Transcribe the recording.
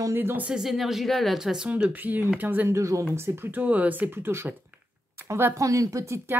On est dans ces énergies-là, là, de toute façon, depuis une quinzaine de jours. Donc, c'est plutôt chouette. On va prendre une petite carte.